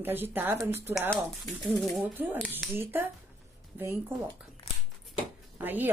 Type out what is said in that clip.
Tem que agitar pra misturar, ó, um com o outro, agita, vem e coloca. Aí,